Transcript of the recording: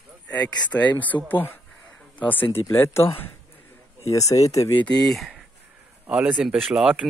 Extrem super. Das sind die Blätter. Hier seht ihr, wie die alles in Beschlag